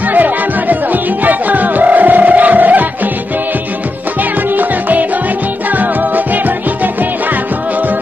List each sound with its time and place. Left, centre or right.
0.1 s music: right
4.6 s music: right